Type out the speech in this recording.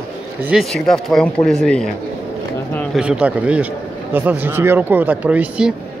Здесь всегда в твоем поле зрения. Ага. То есть вот так вот, видишь? Достаточно тебе рукой вот так провести.